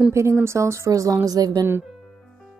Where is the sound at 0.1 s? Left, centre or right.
Right.